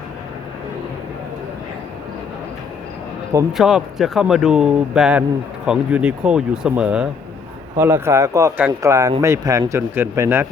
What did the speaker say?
ผมชอบจะเข้ามาดูแบรนด์ของ Uniqlo อยู่เสมอ เพราะราคาก็กลางๆ ไม่แพงจนเกินไปนัก